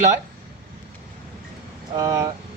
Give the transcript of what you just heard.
লয়।